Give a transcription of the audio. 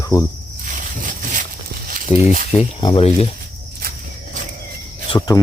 ফুল। তো এই আবার এই যে ছোট্ট।